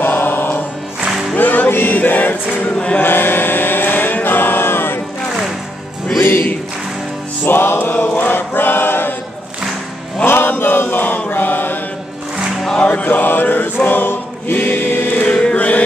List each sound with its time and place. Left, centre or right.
0.0 s choir: left
1.3 s music: left
3.0 s chant: left
6.2 s music: left
8.1 s choir: left
10.2 s chant: left
12.7 s choir: left
15.2 s chant: centre